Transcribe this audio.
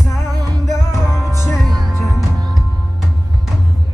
Sound of changing.